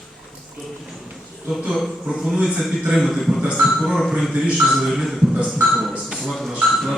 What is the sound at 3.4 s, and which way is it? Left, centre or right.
Speech, centre.